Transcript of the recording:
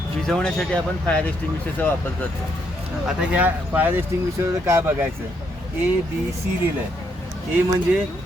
विझवण्यासाठी आपण फायर एक्सटिंग्विशरचा वापर करतो. आता ह्या फायर एक्सटिंग्विशरवर काय बघायचं? ABC लिहिलं आहे. ए म्हणजे.